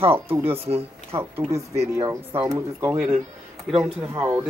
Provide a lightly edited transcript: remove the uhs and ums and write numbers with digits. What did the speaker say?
Talk through this one, talk through this video. So I'm gonna just go ahead and get on to the haul.